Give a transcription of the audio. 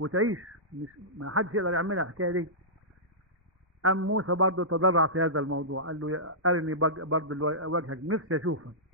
وتعيش، مش ما حدش يقدر يعملها الحكاية دي. أم موسى برضه تضرع في هذا الموضوع، قال له أرني برضه وجهك، نفسي أشوفك.